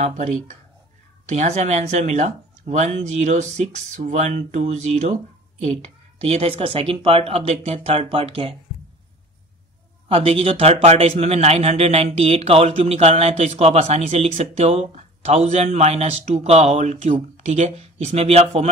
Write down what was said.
यहाँ पर एक, तो यहाँ से हमें आंसर मिला 1061208। तो ये था इसका सेकंड पार्ट। अब देखते हैं थर्ड पार्ट क्या है। अब देखिए जो थर्ड पार्ट है इसमें हमें 998 का होल क्यूब निकालना है, तो इसको आप आसानी से लिख सकते हो 1000 माइनस 2 का होल क्यूब, ठीक है। इसमें भी आप फॉर्मूला